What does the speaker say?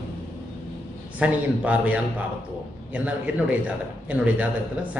சனியின் பார்வையால் பாவத்துவம். என்னுடைய ஜாதகத்தில்.